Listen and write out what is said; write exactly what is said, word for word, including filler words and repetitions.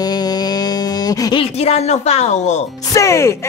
Il tirannofauro! Sì!